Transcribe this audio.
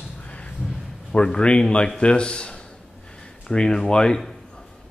Were green like this, green and white.